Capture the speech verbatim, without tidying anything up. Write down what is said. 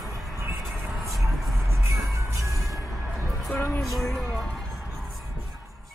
구름이 몰려와.